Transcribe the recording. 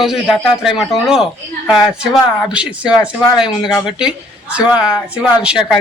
రోజు దత్తాత్రేయ మఠంలో శివాలయం ఉంది కాబట్టి శివాభిషేకాలు.